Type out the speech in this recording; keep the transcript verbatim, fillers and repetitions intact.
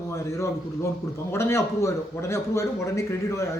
மூவாயிரம் யூரோ அப்படி லோன் கொடுப்பாங்க. உடனே அப்ரூவ் ஆகிடும், உடனே அப்ரூவ் ஆகிடும், உடனே கிரெடிட்.